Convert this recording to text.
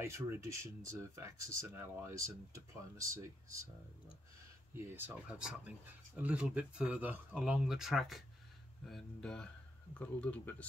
Later editions of Axis and Allies and Diplomacy. So yes, I'll have something a little bit further along the track, and I've got a little bit of